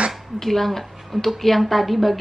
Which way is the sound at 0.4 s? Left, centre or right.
Centre.